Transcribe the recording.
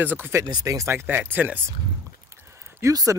Physical fitness, things like that, tennis. You submit.